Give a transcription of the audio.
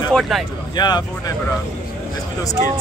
Fortnite. Yeah, Fortnite, bro. Let's be those kids.